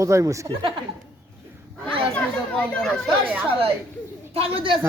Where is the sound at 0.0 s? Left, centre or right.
Right.